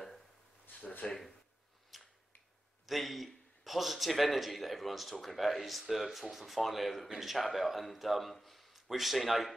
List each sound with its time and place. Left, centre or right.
0.7 s a sound: left
1.9 s finger snapping: centre
2.9 s a man's voice: centre